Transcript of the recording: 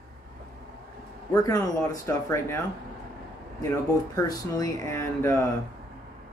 Working on a lot of stuff right now, you know, both personally and